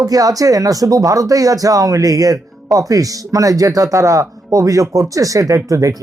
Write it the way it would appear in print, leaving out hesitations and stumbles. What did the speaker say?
কি আছে না শুধু ভারতেই আছে আওয়ামী লীগের অফিস, মানে যেটা তারা অভিযোগ করছে সেটা একটু দেখি।